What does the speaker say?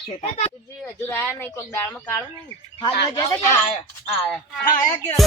તુજી હજુ આયા નહીં, કોક દાળમાં કાળું નહીં. હાલમાં જતા. આયા, આયા. આયા કે.